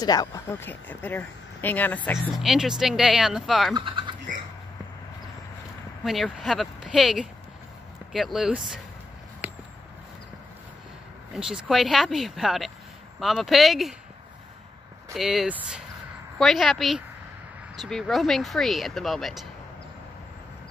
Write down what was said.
It out. Okay, I better hang on a second. Interesting day on the farm when you have a pig get loose, and she's quite happy about it. Mama pig is quite happy to be roaming free at the moment.